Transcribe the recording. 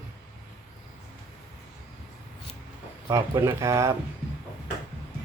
ขอบคุณนะครับ